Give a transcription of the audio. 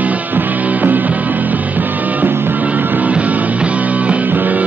(no speech)